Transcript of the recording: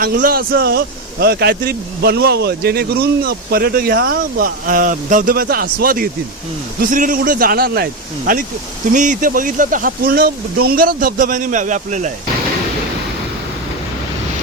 चांगलं असं काहीतरी बनवावं, जेणेकरून पर्यटक ह्या धबधब्याचा आस्वाद घेतील, दुसरीकडे कुठे जाणार नाहीत. आणि तुम्ही इथे बघितलं तर हा पूर्ण डोंगरच धबधब्याने व्यापलेला आहे.